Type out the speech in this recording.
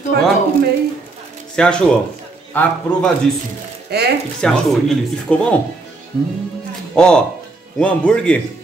Pode comer. Você achou? Aprovadíssimo. É? O que você achou? E ficou bom? Ó, o hambúrguer.